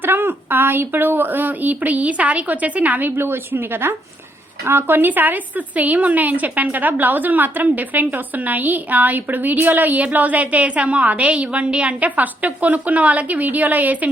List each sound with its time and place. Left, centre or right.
0.0 s a woman's voice: right